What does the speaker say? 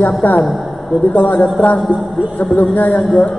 Siapkan. Jadi kalau ada trans sebelumnya yang